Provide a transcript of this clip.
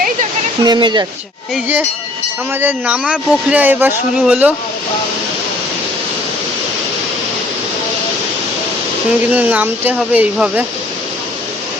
নেমে যাচ্ছে। এই যে আমাদের নামার প্রক্রিয়া এবার শুরু হলো, কিন্তু নামতে হবে এইভাবে।